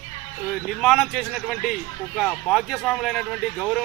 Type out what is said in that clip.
నిర్మాణం చేసినటువంటి ఒక భాగ్యస్వాములైనటువంటి గౌరవ.